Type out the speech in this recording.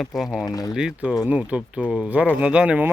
Непогане літо. Ну, тобто зараз на даний момент.